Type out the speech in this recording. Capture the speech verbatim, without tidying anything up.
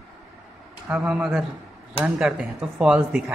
अब हम अगर रन करते हैं तो फॉल्स दिखाए।